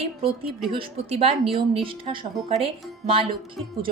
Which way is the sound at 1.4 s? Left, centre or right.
Centre.